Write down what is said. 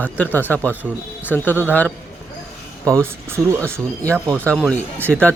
72 तासापासून संततधार पाऊस सुरू असून या पावसामुळे शेतात.